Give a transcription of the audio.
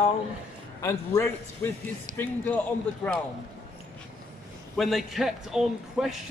And wrote with his finger on the ground. When they kept on questioning